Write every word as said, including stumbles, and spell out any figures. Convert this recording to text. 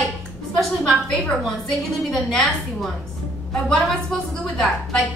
Especially my favorite ones. Then you leave me the nasty ones. Like, what am I supposed to do with that? Like,